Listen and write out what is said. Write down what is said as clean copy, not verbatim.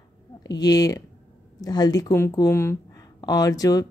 ये हल्दी कुमकुम और जो।